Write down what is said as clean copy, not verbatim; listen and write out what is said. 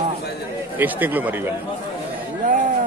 ಎಷ್ಟು ತಿಂಗಳು ಮರಿ ಇವೆಲ್ಲ?